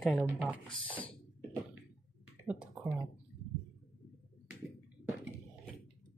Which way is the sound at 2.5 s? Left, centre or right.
Centre.